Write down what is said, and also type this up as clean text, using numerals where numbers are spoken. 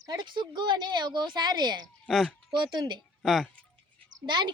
కడుపు సుగ్గు అని ఒక్కోసారి పోతుంది. దానికి.